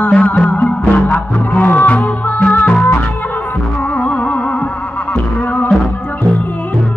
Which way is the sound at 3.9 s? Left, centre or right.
Left.